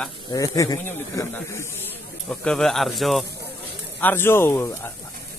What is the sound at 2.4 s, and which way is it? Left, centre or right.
Speech, centre.